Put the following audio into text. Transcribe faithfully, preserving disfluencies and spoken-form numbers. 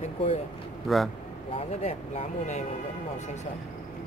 Thanh quê. Vâng. Lá rất đẹp, lá mùa này mà vẫn màu xanh sẫm.